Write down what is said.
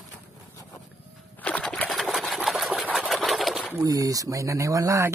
Wih, mainan hewan lagi.